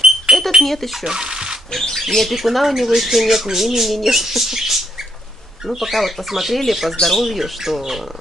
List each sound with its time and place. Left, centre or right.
0.3 s a sound: right
0.7 s speech: centre
1.0 s speech: right
1.7 s speech: centre
2.3 s speech: centre